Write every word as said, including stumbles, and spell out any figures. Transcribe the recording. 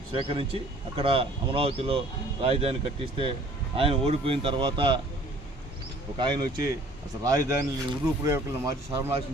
స్వీకరించి అక్కడ అమరావతిలో రాజధాని కట్టిస్తే, ఆయన ఓడిపోయిన తర్వాత ఒక ఆయన వచ్చి అసలు రాజధానిని రూపురేఖలను మార్చి సర్వనాశనం.